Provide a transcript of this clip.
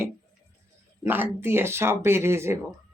নাক দিয়ে সব বেরিয়ে যাব।